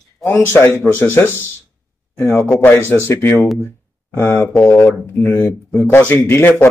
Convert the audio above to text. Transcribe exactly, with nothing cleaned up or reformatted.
Long size processes uh, occupies the C P U uh, for uh, causing delay for